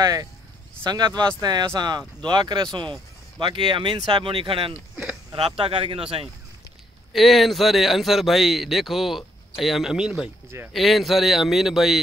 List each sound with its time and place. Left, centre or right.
0.0 s speech: right
3.3 s speech: right
7.1 s a man's voice: centre